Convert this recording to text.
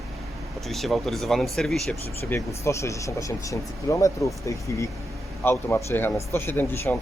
Oczywiście w autoryzowanym serwisie przy przebiegu 168 tysięcy kilometrów. W tej chwili auto ma przejechane 170.